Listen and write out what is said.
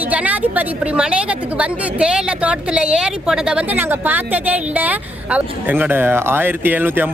ஜனாதிபதி இப்படி மலையகத்துக்கு வந்து தேயிலை தோட்டத்தில் ஏறி போனதை வந்து நாங்கள் பார்த்ததே இல்லை. எங்களோட 1750.